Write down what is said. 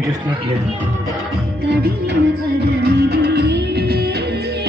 చేస్తున్నట్లేదు. కదిలిన పదమిదియే.